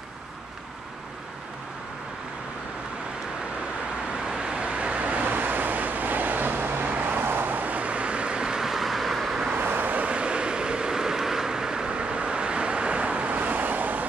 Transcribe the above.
(no speech)